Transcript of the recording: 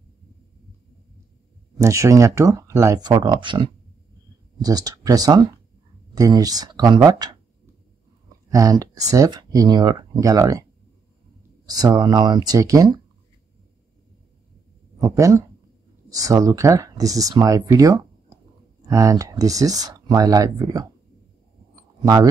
Then showing it to live photo option. Just press on, then it's convert and save in your gallery. So now I'm checking, open. So look here, this is my video and this is my live video. Now.